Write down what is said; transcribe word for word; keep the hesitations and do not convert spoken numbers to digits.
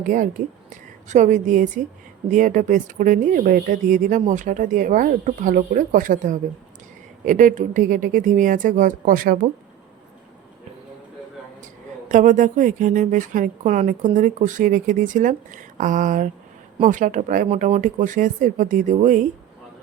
আর কি, সবই দিয়েছি। দিয়ে এটা পেস্ট করে নিয়ে এবার এটা দিয়ে দিলাম মশলাটা দিয়ে এবার একটু ভালো করে কষাতে হবে। এটা একটু ঢেকে ঢেকে ধিমে আছে কষাবো। তারপর দেখো এখানে বেশ খানিকক্ষণ অনেকক্ষণ ধরে কষিয়ে রেখে দিয়েছিলাম, আর মশলাটা প্রায় মোটামুটি কষে এসেছে। এরপর দিয়ে দেবো এই।